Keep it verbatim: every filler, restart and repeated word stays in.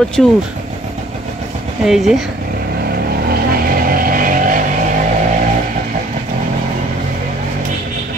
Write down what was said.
প্রচুর। এই যে।